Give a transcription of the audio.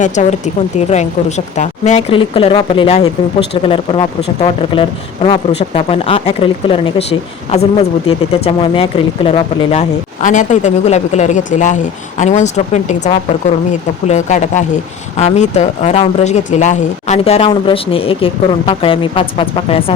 याच्यावरती कोणतीही ड्रॉइंग करू शकता. मी ॲक्रेलिक कलर वापरलेले आहे. तुम्ही पोस्टर कलर पण वापरू शकता, वॉटर कलर पण वापरू शकता, पण ॲक्रेलिक कलरने कशी अजून मजबूती येते, त्याच्यामुळे मी ॲक्रेलिक कलर वापरलेला आहे. आणि आता इथं मी गुलाबी कलर घेतलेला आहे आणि वन स्ट्रोक पेंटिंगचा वापर करून मी इथं फुलं काढत आहे. मी इथं राऊंड ब्रश घेतलेला आहे आणि त्या राऊंड ब्रशने एक एक करून पाकळ्या मी पाच पाच पाकळ्या, सहा.